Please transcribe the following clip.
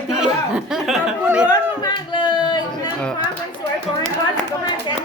ขอบคุณบอสมากๆเลยนางฟ้าคนสวยขอให้บอสสุขภาพแข็ง